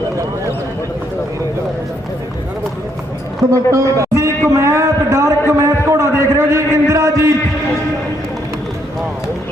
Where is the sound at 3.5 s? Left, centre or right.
Right.